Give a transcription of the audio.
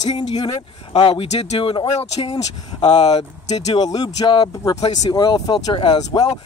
Unit. We did do an oil change, did do a lube job, replace the oil filter as well.